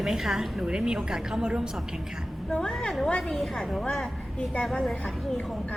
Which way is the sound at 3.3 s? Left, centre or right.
Centre.